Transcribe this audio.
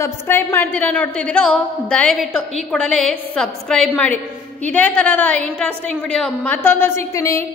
Subscribe ಮಾಡ್ತೀರಾ ನೋಡ್ತಿದ್ದೀರೋ, ದಯವಿಟ್ಟು ಈ ಕೂಡಲೇ ಸಬ್ಸ್ಕ್ರೈಬ್ ಮಾಡಿ. ಇದೇ ಥರದ ಇಂಟ್ರೆಸ್ಟಿಂಗ್ ವಿಡಿಯೋ ಮತ್ತೊಂದು ಸಿಗ್ತೀನಿ.